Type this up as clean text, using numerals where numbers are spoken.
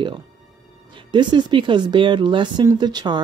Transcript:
This is because Baird lessened the charge.